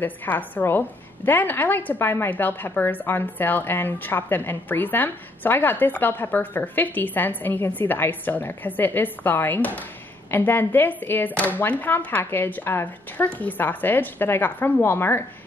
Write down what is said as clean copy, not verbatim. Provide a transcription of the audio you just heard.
This casserole. Then I like to buy my bell peppers on sale and chop them and freeze them. So I got this bell pepper for 50 cents, and you can see the ice still in there because it is thawing. And then this is a 1 pound package of turkey sausage that I got from Walmart.